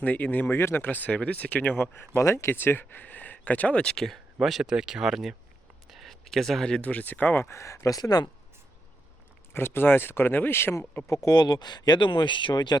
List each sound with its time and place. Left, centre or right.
0.0 s speech: left
7.4 s speech: left
9.5 s speech: left
11.3 s speech: left